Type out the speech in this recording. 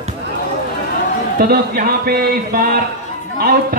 तो दोस्त यहाँ पे इस बार आउट।